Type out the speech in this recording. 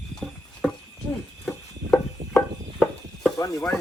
ตอนนี้ว่า